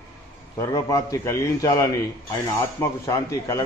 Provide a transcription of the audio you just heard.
స్వర్గప్రాప్తి కలిగించాలని, ఆయన ఆత్మకు శాంతి.